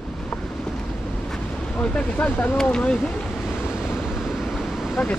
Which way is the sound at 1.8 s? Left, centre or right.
Left.